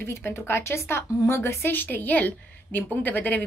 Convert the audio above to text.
Pentru că acesta mă găsește el din punct de vedere.